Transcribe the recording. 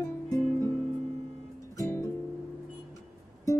(no speech)